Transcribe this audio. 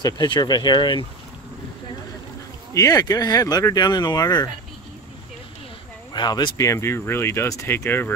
It's a picture of a heron. Yeah, go ahead, let her down in the water. Wow, this bamboo really does take over.